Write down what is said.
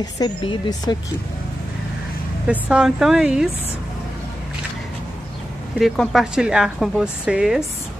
Percebido isso aqui. Pessoal, então é isso. Queria compartilhar com vocês.